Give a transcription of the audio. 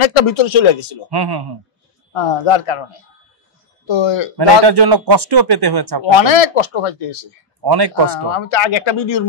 অনেকটা ভিতরে চলে গেছিল, হুম হুম হুম যার কারণে তো মানে এটার জন্য কষ্ট পেতে হয়েছে আপনাকে। অনেক কষ্ট পাইতে হয়েছে, অনেক কষ্ট। আমি তো আগে একটা ভিডিওর।